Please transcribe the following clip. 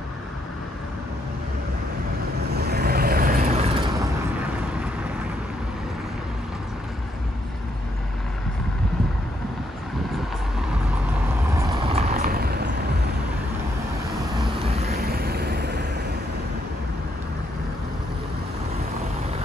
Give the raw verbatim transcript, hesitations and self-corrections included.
(no speech)